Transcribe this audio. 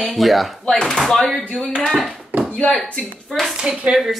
Yeah. Like while you're doing that, you got to first take care of yourself.